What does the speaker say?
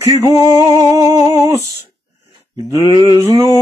Głos, gdy znów.